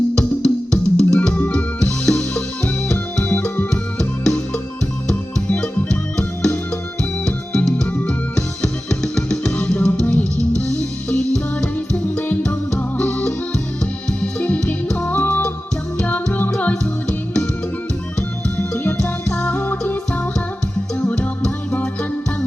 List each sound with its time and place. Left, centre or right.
0.1 s music: centre
3.7 s music: centre
7.7 s music: left
19.0 s music: left
21.0 s music: left